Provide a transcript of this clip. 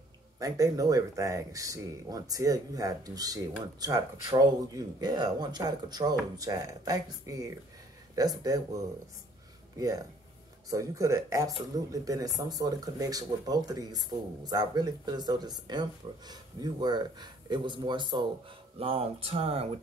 Think they know everything and shit. Want to tell you how to do shit. Want to try to control you. Yeah, want to try to control you, child. Thank you, Spirit. That's what that was. Yeah. So you could have absolutely been in some sort of connection with both of these fools. I really feel as though this Emperor, it was more so long term with